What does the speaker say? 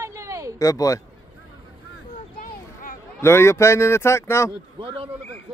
Good boy. Louis, you're playing in attack now. Well done, Oliver.